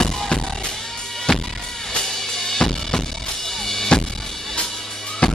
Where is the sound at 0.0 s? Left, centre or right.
Centre.